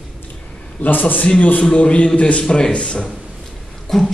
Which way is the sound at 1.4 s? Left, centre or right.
Left.